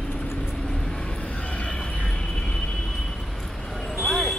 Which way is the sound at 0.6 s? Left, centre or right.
Centre.